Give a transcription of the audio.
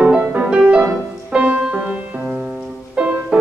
(no speech)